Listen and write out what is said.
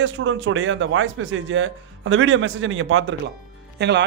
ஸ்டூடெண்ட்ஸோடைய அந்த வாய்ஸ் மெசேஜை, அந்த வீடியோ மெசேஜை நீங்கள் பார்த்துருக்கலாம். எங்களை.